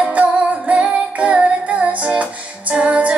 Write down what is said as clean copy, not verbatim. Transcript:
또 늘 그랬듯이.